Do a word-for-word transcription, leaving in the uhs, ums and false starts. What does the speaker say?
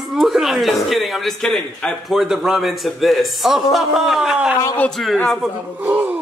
I'm just kidding, I'm just kidding. I poured the rum into this. Oh, apple juice. Apple juice.